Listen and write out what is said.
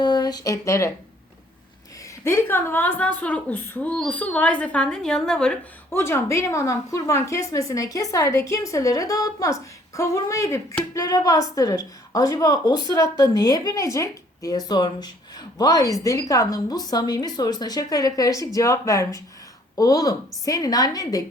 Etleri. Delikanlı vaazdan sonra usul usul Vaiz Efendi'nin yanına varıp hocam benim anam kurban kesmesine keser de kimselere dağıtmaz. Kavurma edip küplere bastırır. Acaba o sıratta neye binecek diye sormuş. Vaiz delikanlının bu samimi sorusuna şakayla karışık cevap vermiş. Oğlum senin annen de